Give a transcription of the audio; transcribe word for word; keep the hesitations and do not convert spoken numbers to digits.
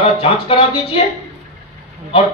जांच करा दीजिए और।